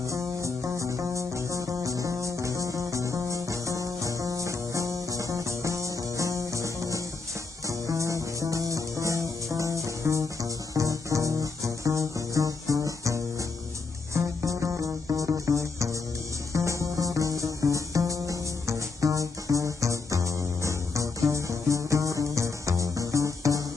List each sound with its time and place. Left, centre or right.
0.1 s music: right